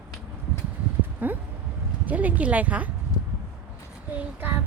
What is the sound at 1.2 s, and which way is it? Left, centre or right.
A woman's voice, right.